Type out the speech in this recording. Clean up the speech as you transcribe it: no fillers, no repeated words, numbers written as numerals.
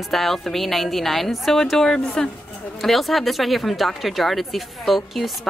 Style, $3.99. So adorbs. They also have this right here from Dr. Jart. It's the Focus.